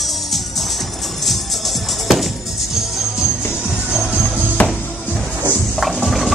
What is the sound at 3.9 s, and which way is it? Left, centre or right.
Music, centre.